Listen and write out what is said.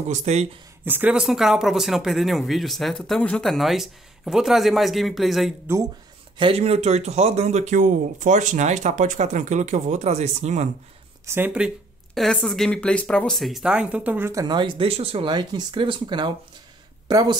Gostei. Inscreva-se no canal para você não perder nenhum vídeo, certo? Tamo junto, é nóis. Eu vou trazer mais gameplays aí do Redmi Note 8 rodando aqui o Fortnite, tá? Pode ficar tranquilo que eu vou trazer sim, mano. Sempre essas gameplays pra vocês, tá? Então tamo junto, é nóis. Deixa o seu like, inscreva-se no canal pra você.